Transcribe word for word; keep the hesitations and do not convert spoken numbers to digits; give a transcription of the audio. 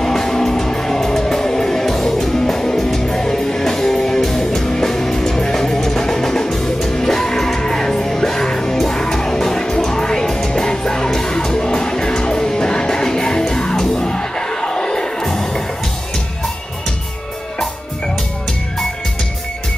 (no speech)